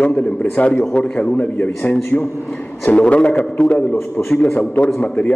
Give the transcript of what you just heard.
Del empresario Jorge Aduna Villavicencio, se logró la captura de los posibles autores materiales.